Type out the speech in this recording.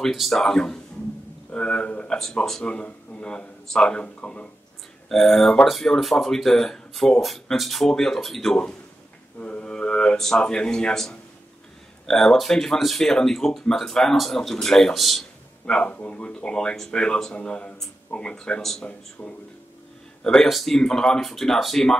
Favoriete stadion? FC Barcelona, een stadion Camp Nou. Wat is voor jou de favoriete, of tenminste het voorbeeld of idool? Xavi en Iniesta. Wat vind je van de sfeer in die groep met de trainers en ook de begeleiders? Ja, gewoon goed, onderling spelers en ook met trainers erbij, is gewoon goed. Wij als team van Radio Fortuna FC maken.